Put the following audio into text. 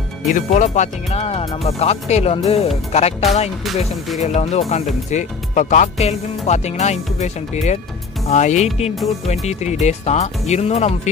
இது போல் பார்த்தீங்கன்னா நம்ம காக்டெயில் வந்து கரெக்டாக தான் இன்குபேஷன் பீரியடில் வந்து உக்காந்துருந்துச்சு. இப்போ காக்டெயிலுக்குன்னு பார்த்தீங்கன்னா incubation period 18 to 23 days தான் இருந்தும் நம்ம.